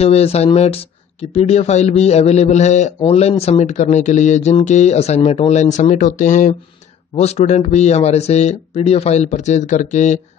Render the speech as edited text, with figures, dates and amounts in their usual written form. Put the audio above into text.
हुए असाइनमेंट्स की PDF file भी अवेलेबल है ऑनलाइन सबमिट करने के लिए। जिनके assignment online submit होते हैं वो स्टूडेंट भी हमारे से PDF file purchase करके।